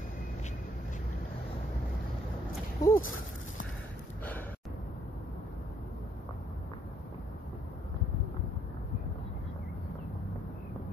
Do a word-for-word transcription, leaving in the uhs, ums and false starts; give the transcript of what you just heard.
Ooh.